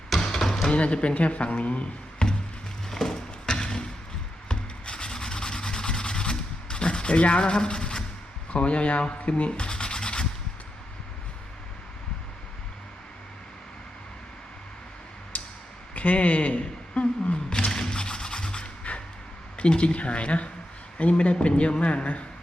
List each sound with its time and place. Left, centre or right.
0.2 s a sound: centre
0.7 s speech: left
2.9 s music: centre
4.4 s rub: left
7.2 s speech: left
8.5 s speech: left
15.3 s a sound: left
16.0 s speech: left
17.7 s music: centre
19.5 s speech: left